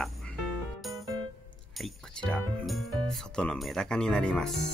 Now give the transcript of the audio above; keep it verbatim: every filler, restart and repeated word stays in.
はい、こちら外のメダカになります。